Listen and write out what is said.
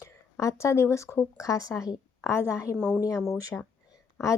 आजचा दिवस खूप खास आहे. आज आहे मौनी अमावस्या. आज.